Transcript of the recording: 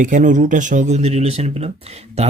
এখানেও রুট আর সহগের মধ্যে রিলেশন পেলাম।